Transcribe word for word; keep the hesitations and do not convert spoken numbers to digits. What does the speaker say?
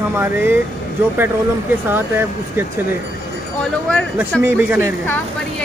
हमारे जो petrol pump के साथ है उसके अच्छे थे। ऑल ओवर लक्ष्मी बीकानेर के। था, पर ये।